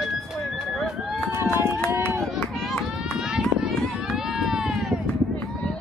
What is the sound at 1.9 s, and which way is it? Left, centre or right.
Run, right.